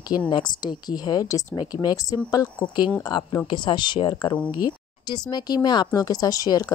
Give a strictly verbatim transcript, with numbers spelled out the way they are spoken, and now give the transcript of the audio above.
की next day की है, जिसमें कि मैं एक सिंपल कुकिंग आप लोगों के साथ शेयर करूंगी, जिसमें कि मैं आप लोगों के साथ शेयर।